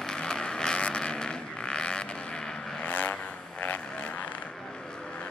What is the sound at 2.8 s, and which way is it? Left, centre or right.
Vehicle, left.